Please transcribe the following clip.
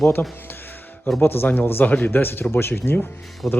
Робота. Робота зайняла взагалі 10 робочих днів.